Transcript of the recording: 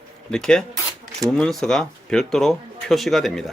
이렇게 주문서가 별도로 표시가 됩니다.